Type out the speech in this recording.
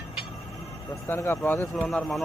ప్రస్తుతానికి ఆ ప్రాసెస్లో ఉన్నారు మన.